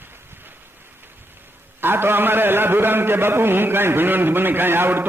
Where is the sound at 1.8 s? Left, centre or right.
Right.